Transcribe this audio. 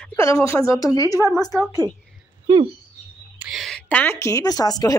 E quando eu vou fazer outro vídeo, vai mostrar o quê? Tá aqui, pessoal, as que eu